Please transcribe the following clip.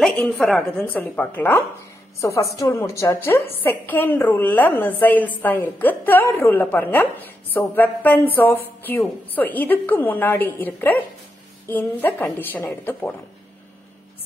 Infer ஆகுதுன்னு சொல்லி பார்க்கலாம். So first rule முடிச்சாச்சு. செகண்ட் ரூல்ல மிசைல்ஸ் தான் இருக்கு. தேர்ட் ரூல்ல பாருங்க, so weapons of Q. So இதுக்கு முன்னாடி இருக்கிற இந்த கண்டிஷனை எடுத்து போடணும்.